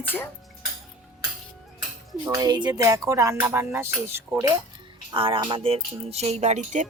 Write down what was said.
তো এই যে দেখো রান্না বান্না শেষ করে আর আমাদের সেই বাড়িতে।